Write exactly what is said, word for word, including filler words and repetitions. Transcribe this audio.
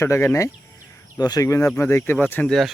টাকা নেয়। দর্শকবৃন্দ, আপনারা দেখতে পাচ্ছেন যে।